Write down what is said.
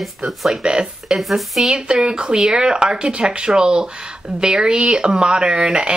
It's like this. It's a see-through, clear, architectural, very modern.